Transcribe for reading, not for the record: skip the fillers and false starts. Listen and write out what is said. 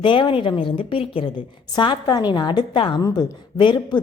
தேவனிடமிருந்து பிரிக்கிறது. சாத்தானின் அடுத்த அம்பு வெறுப்பு.